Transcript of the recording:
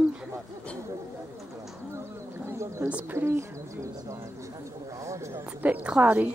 It's pretty. It's a bit cloudy.